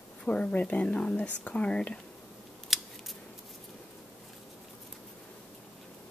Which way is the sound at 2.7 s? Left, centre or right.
Centre.